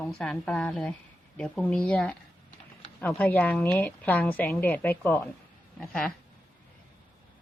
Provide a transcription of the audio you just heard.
สงสารปลาเลย เดี๋ยวพรุ่งนี้จะ เอาผ้ายางนี้พลางแสงแดดไว้ก่อนนะคะ